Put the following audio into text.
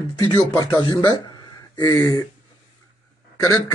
Vidéo partage n bɛ et cadet.